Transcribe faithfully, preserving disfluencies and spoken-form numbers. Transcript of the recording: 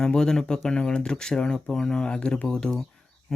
ಬೋಧನೋಪಕರಣಗಳು ದೃಕ್ ಶ್ರವಣ ಉಪಕರಣ ಆಗಿರ್ಬೋದು.